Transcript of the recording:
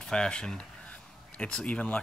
Fashioned. It's even